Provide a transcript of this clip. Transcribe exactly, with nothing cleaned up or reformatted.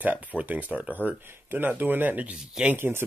Tap before things start to hurt. They're not doing that, and they're just yanking.